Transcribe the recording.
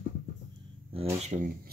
I've just been